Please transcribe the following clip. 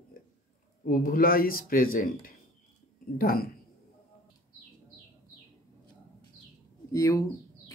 Uvula is present. Done. You.